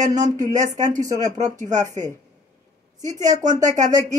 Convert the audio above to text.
Un homme, tu laisses, quand tu serais propre, tu vas faire. Si tu es en contact avec